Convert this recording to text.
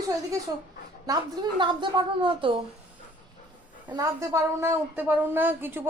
এদিকে এসো। নামতে পারো না তো, নামতে পারো না, উঠতে পারো না, কিছু।